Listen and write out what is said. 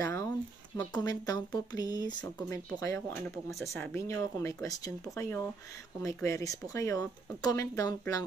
Down. Mag-comment down po, please. Mag-comment po kayo kung ano pong masasabi nyo, kung may question po kayo, kung may queries po kayo. Mag-comment down lang.